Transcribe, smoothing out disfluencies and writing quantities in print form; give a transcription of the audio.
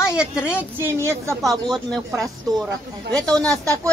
Третье место по водных просторах. Это у нас такой.